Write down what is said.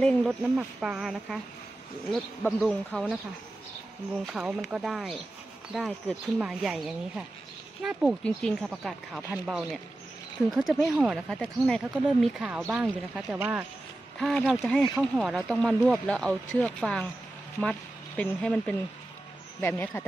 เร่งลดน้ำหมักปลานะคะ ลดบำรุงเขานะคะ บำรุงเขามันก็ได้เกิดขึ้นมาใหญ่อย่างนี้ค่ะ น่าปลูกจริงๆค่ะผักกาดขาวพันเบาเนี่ย ถึงเขาจะไม่ห่อนะคะ แต่ข้างในเขาก็เริ่มมีขาวบ้างอยู่นะคะ แต่ว่าถ้าเราจะให้เขาห่อเราต้องมารวบแล้วเอาเชือกฟางมัดเป็นให้มันเป็น แบบนี้ค่ะ